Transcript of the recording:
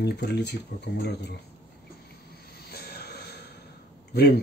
Не пролетит по аккумулятору. Время.